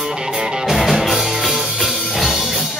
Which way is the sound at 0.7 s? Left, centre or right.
Centre.